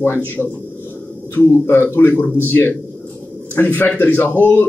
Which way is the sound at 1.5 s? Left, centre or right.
Left.